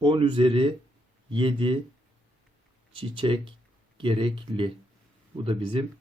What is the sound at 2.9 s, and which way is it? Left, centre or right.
Speech, centre.